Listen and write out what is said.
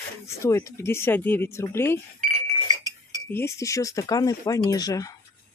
Стоит 59 рублей. Есть еще стаканы пониже.